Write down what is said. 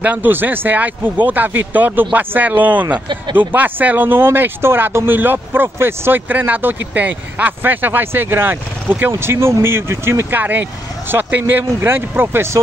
Dando R$ 200 pro gol da vitória do Barcelona. Do Barcelona, o homem é estourado, o melhor professor e treinador que tem. A festa vai ser grande, porque é um time humilde, um time carente. Só tem mesmo um grande professor.